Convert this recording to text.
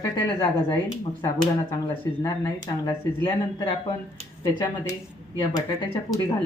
बटाट्याला जागा जाईल, मग साबुदाणा चांगला शिजणार नाही. चांगला शिजल्यानंतर आपण त्याच्यामध्ये या बटाट्याच्या फोडी.